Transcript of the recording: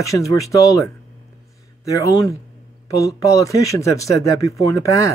Elections were stolen. Their own politicians have said that before in the past.